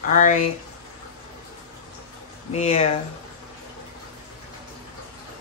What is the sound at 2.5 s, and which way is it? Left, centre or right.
Speech, left.